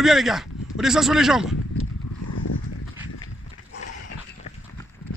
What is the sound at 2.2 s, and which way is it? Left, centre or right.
Clip-clop, left.